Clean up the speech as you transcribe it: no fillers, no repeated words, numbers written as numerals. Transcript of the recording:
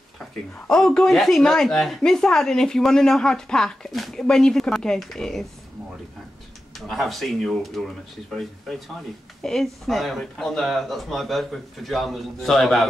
Packing. Oh, go and see mine. Look there. Mr. Harding, if you want to know how to pack, when you visit case it is. I'm already packed. I have seen your room. It's very, very tidy. It is, isn't it? I am on there. That's my bed with pyjamas and things. Sorry about